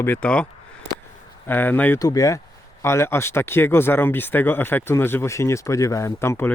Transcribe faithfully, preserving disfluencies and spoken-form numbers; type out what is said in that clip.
Sobie to e, na YouTubie, ale aż takiego zarąbistego efektu na żywo się nie spodziewałem. Tam pole.